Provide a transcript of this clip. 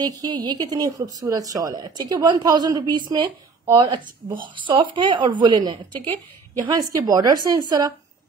देखिए ये कितनी खूबसूरत शॉल है, ठीक है, 1000 रुपीज में, और बहुत सॉफ्ट है और वुलन है, ठीक है। यहाँ इसके बॉर्डर्स हैं इस तरह।